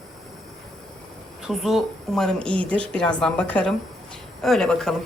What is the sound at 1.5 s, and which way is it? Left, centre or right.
A woman's voice, centre.